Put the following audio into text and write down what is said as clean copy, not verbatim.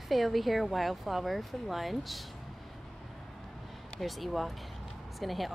Cafe over here, Wildflour for lunch. Here's Ewok. He's gonna hit